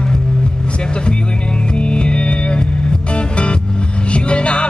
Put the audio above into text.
Except the feeling in the air. You and I.